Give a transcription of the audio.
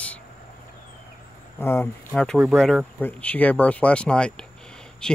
After we bred her, she gave birth last night. She